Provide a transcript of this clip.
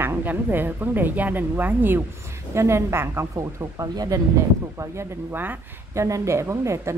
Nặng gánh về vấn đề gia đình quá nhiều, cho nên bạn còn phụ thuộc vào gia đình, lệ thuộc vào gia đình quá, cho nên để vấn đề tình.